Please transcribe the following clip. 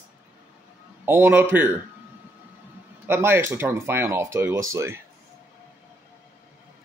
On up here. That may actually turn the fan off too. Let's see.